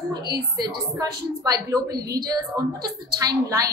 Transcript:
Is discussions by global leaders on what is the timeline.